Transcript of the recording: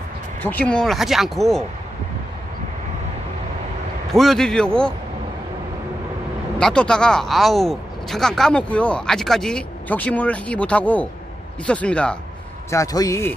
적심을 하지 않고 보여드리려고 놔뒀다가 아우 잠깐 까먹고요. 아직까지 적심을 하지 못하고 있었습니다. 자, 저희.